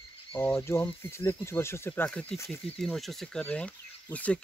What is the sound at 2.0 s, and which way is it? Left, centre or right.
Speech, centre.